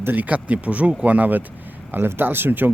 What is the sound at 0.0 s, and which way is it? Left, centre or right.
Speech, right.